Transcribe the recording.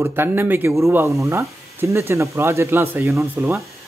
ஒரு தன்னம்பிக்கை உருவாகணுன்னா சின்ன சின்ன ப்ராஜெக்ட்லாம் செய்யணும்னு சொல்லுவேன்.